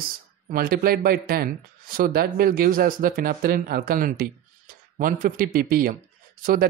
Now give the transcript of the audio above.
Multiplied by 10, so that will give us the phenolphthalein alkalinity 150 ppm. So that